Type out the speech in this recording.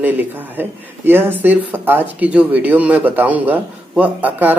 लिखा है। यह सिर्फ आज की जो वीडियो मैं बताऊंगा वह अकार।